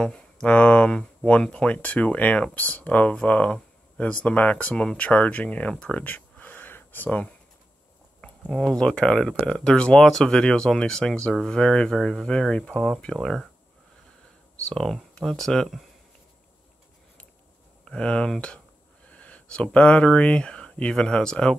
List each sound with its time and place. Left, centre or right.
0.0 s speech: centre
8.2 s speech: centre
14.7 s speech: centre
17.8 s speech: centre